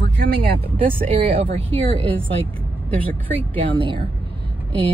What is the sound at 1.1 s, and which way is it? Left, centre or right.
Speech, centre.